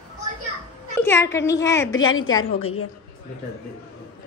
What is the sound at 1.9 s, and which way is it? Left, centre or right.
Speech, left.